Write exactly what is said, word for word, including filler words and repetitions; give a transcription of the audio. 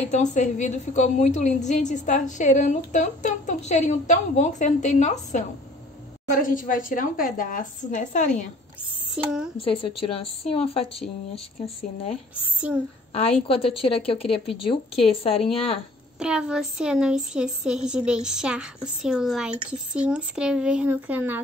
Então, servido, ficou muito lindo. Gente, está cheirando tanto, tanto, tanto, cheirinho tão bom que você não tem noção. Agora a gente vai tirar um pedaço, né, Sarinha? Sim. Não sei se eu tiro assim ou uma fatinha, acho que assim, né? Sim. Aí, enquanto eu tiro aqui, eu queria pedir o quê, Sarinha? Pra você não esquecer de deixar o seu like, se inscrever no canal.